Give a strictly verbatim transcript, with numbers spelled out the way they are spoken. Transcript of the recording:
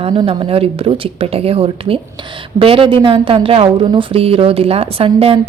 ನಾನು ನಮ್ಮ ಮನೆಯವರಿಬ್ಬರು ಚಿಕ್ಕಪೇಟೆಗೆ ಹೊರಟ್ವಿ. ಬೇರೆ ದಿನ ಅಂತ ಅಂದರೆ ಅವರೂ ಫ್ರೀ ಇರೋದಿಲ್ಲ. ಸಂಡೇ ಅಂತ.